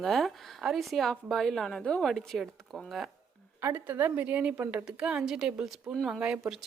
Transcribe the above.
அரிசி half boil ஆனதும் வடித்து எடுத்துக்கோங்க. அடுத்ததாக பிரியாணி பண்ணுறதுக்கு 5 டேபிள் ஸ்பூன் வெங்காயம் பொரிச்சு.